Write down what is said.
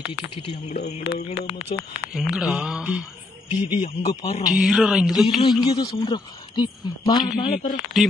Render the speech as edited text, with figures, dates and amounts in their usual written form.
D D D D, அங்கடா அங்கடா அங்கடா மச்சான். எங்கடா? D D D, அங்க பாருடா. டேய், இருடா, இங்க தான். இங்க ஏதோ சவுண்ட்ரா. டேய், மேல பாரு. டேய்.